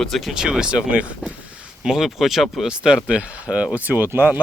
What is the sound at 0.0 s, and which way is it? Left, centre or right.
Speech, centre.